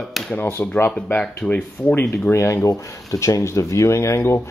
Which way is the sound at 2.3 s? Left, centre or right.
Left.